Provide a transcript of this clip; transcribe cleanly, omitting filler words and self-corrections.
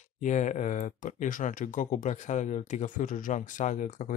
je išao, znači, Goku Black Saga ili ti ga Future Trunks Saga ili kako.